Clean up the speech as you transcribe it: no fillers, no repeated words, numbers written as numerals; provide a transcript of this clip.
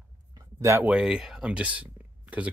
That way, I'm just, because the